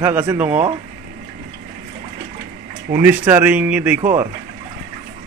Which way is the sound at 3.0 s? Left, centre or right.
Centre.